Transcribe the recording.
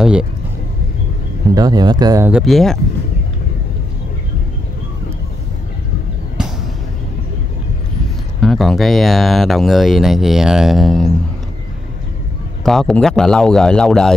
Quý vị. Đó thì mất góp vé. Đó, còn cái đầu người này thì có cũng rất là lâu rồi, lâu đời.